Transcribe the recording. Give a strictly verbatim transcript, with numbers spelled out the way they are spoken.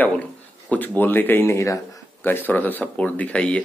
क्या बोलूं, कुछ बोलने का ही नहीं रहा। गाइस थोड़ा सा सपोर्ट दिखाइए।